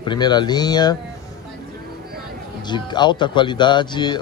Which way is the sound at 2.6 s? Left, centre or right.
Centre.